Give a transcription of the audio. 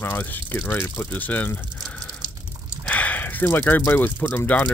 When I was getting ready to put this in, it seemed like everybody was putting them down.